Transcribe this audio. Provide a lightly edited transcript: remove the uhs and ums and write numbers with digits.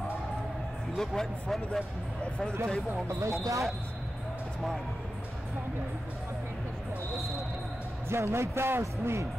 If you look right in front of that, in front of the table on the leg mat, it's mine. Is that a leg foul or spleen?